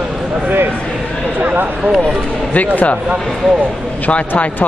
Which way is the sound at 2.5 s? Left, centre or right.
Left.